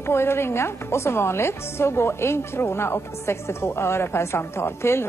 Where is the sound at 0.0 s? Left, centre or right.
Left.